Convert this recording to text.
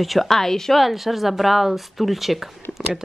А, еще Алишер забрал стульчик.